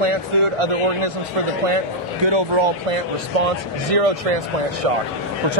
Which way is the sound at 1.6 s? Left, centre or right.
Right.